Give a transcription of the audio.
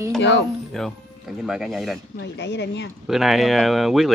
Vô. Vô. Con xin mời cả nhà gia đình. Mời đại gia đình nha. Bữa nay quyết.